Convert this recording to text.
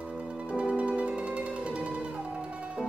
(no speech)